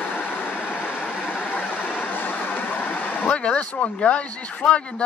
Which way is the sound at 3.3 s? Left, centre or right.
Left.